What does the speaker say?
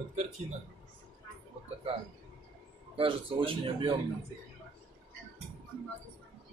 Картина вот такая. Кажется, очень объемной.